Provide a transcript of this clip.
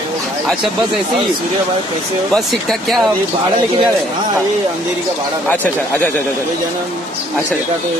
अच्छा, बस ऐसे ही। सूर्य भाई, कैसे हो? बस ठीक ठाक। क्या भाड़ा लेके जा रहे हैं? हाँ, ये अंधेरी का भाड़ा। अच्छा। ये जना। अच्छा। देखा तो।